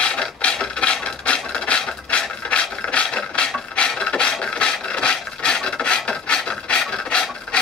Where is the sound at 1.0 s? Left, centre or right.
Centre.